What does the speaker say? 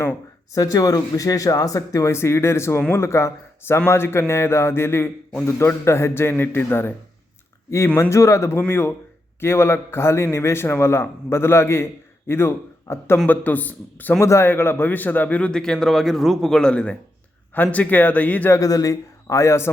ಸಚಿವರು ವಿಶೇಷ ಆಸಕ್ತಿ ವಹಿಸಿ ಈಡೇರಿಸುವ ಮೂಲಕ ಸಾಮಾಜಿಕ ನ್ಯಾಯದ ಹಾದಿಯಲ್ಲಿ ಒಂದು ದೊಡ್ಡ ಹೆಜ್ಜೆಯನ್ನಿಟ್ಟಿದ್ದಾರೆ. ಈ ಮಂಜೂರಾದ ಭೂಮಿಯು ಕೇವಲ ಖಾಲಿ ನಿವೇಶನವಲ್ಲ, ಬದಲಾಗಿ ಇದು 19 ಸಮುದಾಯಗಳ ಭವಿಷ್ಯದ ಅಭಿವೃದ್ಧಿ ಕೇಂದ್ರವಾಗಿ ರೂಪುಗೊಳ್ಳಲಿದೆ. ಹಂಚಿಕೆಯಾದ ಈ ಜಾಗದಲ್ಲಿ ಆಯಾ.